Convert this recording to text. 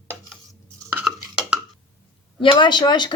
Yavaş yavaş.